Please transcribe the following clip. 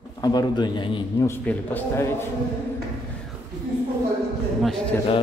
Оборудование они не успели поставить. Мастера.